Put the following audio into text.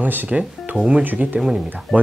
방식에 도움을 주기 때문입니다.